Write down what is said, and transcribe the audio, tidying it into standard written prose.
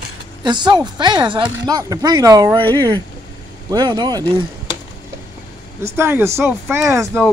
It's so fast, I knocked the paint off right here. Well, no, I didn't. This thing is so fast though,